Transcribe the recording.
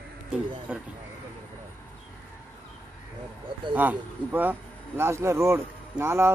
கரெக்டாக. இப்போ லாஸ்ட்டில் ரோடு நாலாவது.